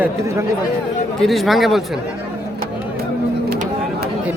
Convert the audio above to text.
30 ভাঙে বলছেন।